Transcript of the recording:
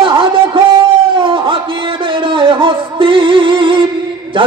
দেখো হাঁকিয়ে বেড়ায় হস্তি।